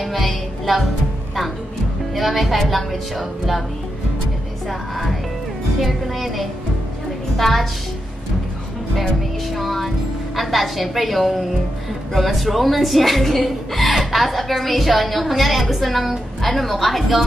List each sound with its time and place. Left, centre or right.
0.0 s music: centre
2.1 s speech: centre
4.6 s a woman's voice: centre
9.6 s speech: centre